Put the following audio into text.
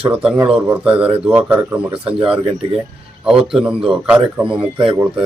ತಂಗಳವರು ಬರ್ತಾ ಇದ್ದಾರೆ ದುವಾ ಕಾರ್ಯಕ್ರಮಕ್ಕೆ ಸಂಜೆ 6 ಗಂಟೆಗೆ. ಅವತ್ತು ನಮ್ಮದು ಕಾರ್ಯಕ್ರಮ ಮುಕ್ತಾಯಗೊಳ್ತಾ.